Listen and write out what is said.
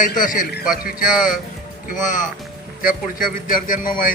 माहीत असेल, पाचवीच्या किंवा त्या पुढच्या विद्यार्थ्यांना माहीत.